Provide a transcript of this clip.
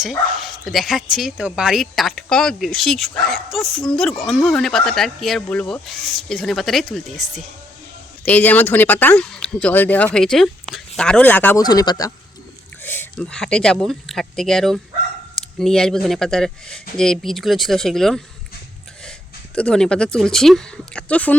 তো দেখাচ্ছি। তো বাড়ির টাটকা দেশি এত সুন্দর গন্ধ ধনে পাতাটার, কি আর বলবো। এই ধনে পাতাটাই তুলতে এসেছি। তো এই যে আমার ধনে পাতা জল দেওয়া হয়েছে, আরও লাগাবো ধনে পাতা। হাটে যাব, হাট থেকে আরও নিয়ে আসবো ধনে পাতার যে বীজগুলো ছিল সেগুলো। তো ধনে পাতা তুলছি, এত সুন্দর।